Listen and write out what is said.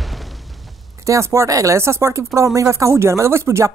Tem as portas. É, galera, essas portas aqui provavelmente vai ficar rodeando. Mas eu vou explodir a